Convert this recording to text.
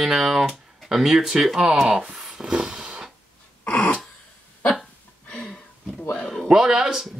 A Mewtwo. Oh. Well, guys,